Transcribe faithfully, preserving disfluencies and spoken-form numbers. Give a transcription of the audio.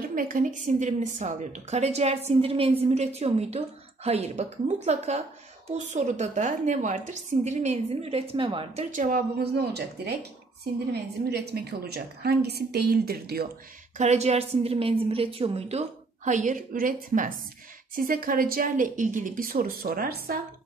Mekanik sindirimini sağlıyordu. Karaciğer sindirim enzimi üretiyor muydu? Hayır. Bakın mutlaka bu soruda da ne vardır? Sindirim enzimi üretme vardır. Cevabımız ne olacak direkt? Sindirim enzimi üretmek olacak. Hangisi değildir diyor. Karaciğer sindirim enzimi üretiyor muydu? Hayır, üretmez. Size karaciğerle ilgili bir soru sorarsa